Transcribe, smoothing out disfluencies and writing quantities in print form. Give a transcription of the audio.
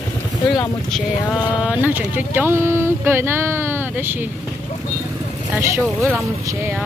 Tôi là một trẻ nó chuyện cho chống cười nó đấy gì à số là một trẻ.